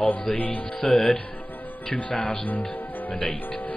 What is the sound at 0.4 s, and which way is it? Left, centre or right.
Speech, left.